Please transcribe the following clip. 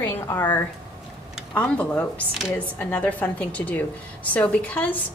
Our envelopes is another fun thing to do. So because